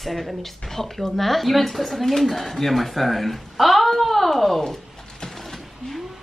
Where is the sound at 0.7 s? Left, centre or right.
Centre.